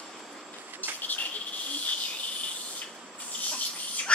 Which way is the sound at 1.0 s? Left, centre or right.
Left.